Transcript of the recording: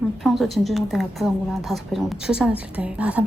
평소 진주종 때문에 아프던 거보다 한 5배 정도, 출산했을 때 한